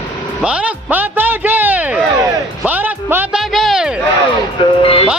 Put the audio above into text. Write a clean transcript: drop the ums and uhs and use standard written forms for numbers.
Bharat Mata Ki! Bharat Mata Ki!